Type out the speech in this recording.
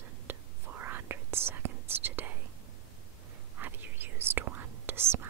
400 seconds today. Have you used one to smile?